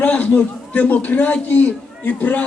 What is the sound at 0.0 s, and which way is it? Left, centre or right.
A man's voice, left.